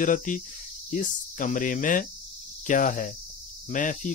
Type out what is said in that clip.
इस कमरे में क्या है? मा फी।